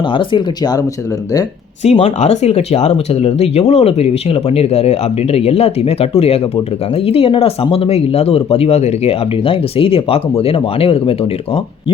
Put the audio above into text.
அரசியல் கட்சி ஆரம்பிச்சதுலேருந்து சீமான் அரசியல் கட்சி ஆரம்பிச்சதுலேருந்து எவ்வளோ எவ்வளோ பெரிய விஷயங்களை பண்ணியிருக்காரு அப்படின்ற எல்லாத்தையுமே கட்டுரையாக போட்டிருக்காங்க. இது என்னடா சம்மந்தமே இல்லாத ஒரு பதிவாக இருக்கே அப்படின்னு தான் இந்த செய்தியை பார்க்கும்போதே நம்ம அனைவருக்குமே தோண்டியிருக்கோம்.